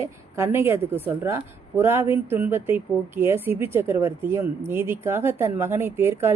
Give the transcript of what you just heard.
கண்ணகி அதுக்கு சொல்கிறா, புறாவின் துன்பத்தை போக்கிய சிபி சக்கரவர்த்தியும் நீதிக்காக தன் மகனை தேர்கால்.